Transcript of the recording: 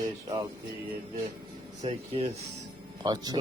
5, 6, 7, 8. Kaç?